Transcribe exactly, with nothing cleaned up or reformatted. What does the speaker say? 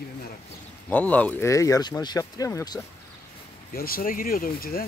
Gibi meraklı. Vallahi e, yarış marış yaptırıyor mu yoksa? Yarışlara giriyordu önceden.